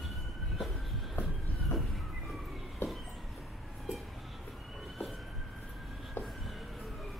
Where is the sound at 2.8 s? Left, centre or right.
Left.